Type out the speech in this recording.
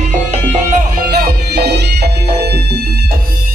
(no speech)